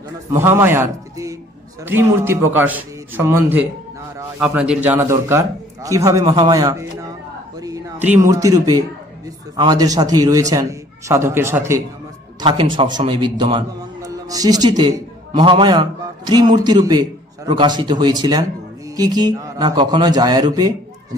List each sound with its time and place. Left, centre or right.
0.3 s a man's voice: centre
12.4 s a man's voice: right